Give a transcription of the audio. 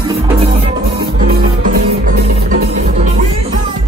(no speech)